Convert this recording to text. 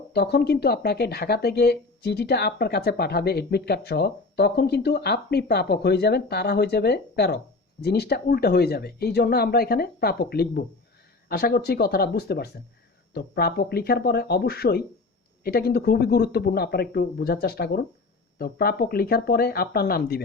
তখন কিন্তু আপনাকে ঢাকা থেকে চিঠিটা আপনার কাছে পাঠাবে অ্যাডমিট কার্ড সহ, তখন কিন্তু আপনি প্রাপক হয়ে যাবেন, তারা হয়ে যাবে প্রেরক, জিনিসটা উল্টো হয়ে যাবে। এই জন্য আমরা এখানে প্রাপক লিখব। আশা করছি কথাটা বুঝতে পারছেন। তো প্রাপক লিখার পরে অবশ্যই এটা কিন্তু খুবই গুরুত্বপূর্ণ, আপনারা একটু বোঝার চেষ্টা করুন। তো প্রাপক লিখার পরে আপনার নাম দিবেন।